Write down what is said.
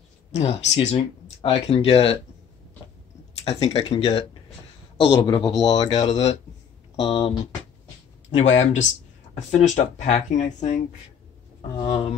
Yeah, excuse me. I think I can get a little bit of a vlog out of it. Anyway, I finished up packing, I think.